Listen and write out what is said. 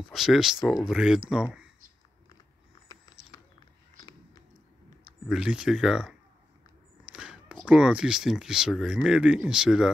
Posestvo vredno velikega poklona tistim, ki so ga imeli, in seveda.